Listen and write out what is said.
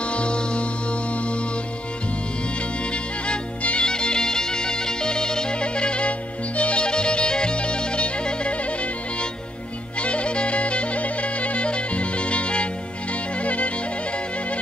(no speech)